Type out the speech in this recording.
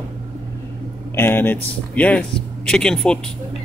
And it's, yes, chicken foot.